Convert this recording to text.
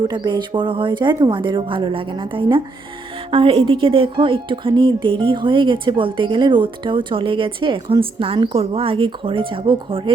বেশ বড় হয়ে যায়, তোমাদেরও ভালো লাগে না, তাই না? আর এদিকে দেখো একটুখানি দেরি হয়ে গেছে বলতে গেলে, রোদটাও চলে গেছে। এখন স্নান করব, আগে ঘরে যাব, ঘরে।